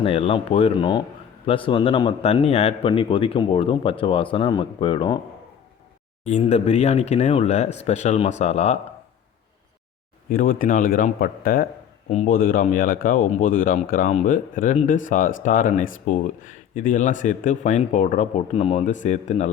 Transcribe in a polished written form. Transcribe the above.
எல்லாம் போயிடணும். ப்ளஸ் வந்து நம்ம தண்ணி ஆட் பண்ணி கொதிக்கும் பொழுதும் பச்சை வாசனை நமக்கு போயிடும். இந்த பிரியாணிக்குன்னே உள்ள ஸ்பெஷல் மசாலா 24 கிராம் பட்டை, 9 கிராம் ஏலக்காய், 9 கிராம் கிராம்பு, 2 ஸ்டார் அனைஸ் பூ, இது எல்லாம் சேர்த்து ஃபைன் பவுடராக போட்டு நம்ம வந்து சேர்த்து நல்லா.